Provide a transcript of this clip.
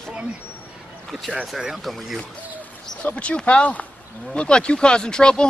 For me? Get your ass out of here. I'm done with you. What's up with you, pal? Look like you causing trouble.